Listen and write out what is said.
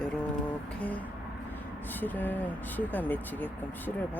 이렇게 씨가 맺히게끔 씨를.